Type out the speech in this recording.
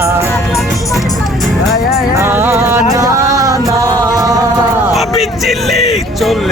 না না না। চিল্লি। চলে।